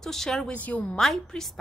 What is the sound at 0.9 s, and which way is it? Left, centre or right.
Speech, centre.